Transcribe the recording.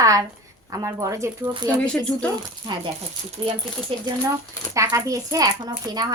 আর আমার বড় জেঠুও প্রিয়ম জুতো? হ্যাঁ দেখাচ্ছি, প্রিয়ম পিতিসের জন্য টাকা দিয়েছে, এখনো কেনা।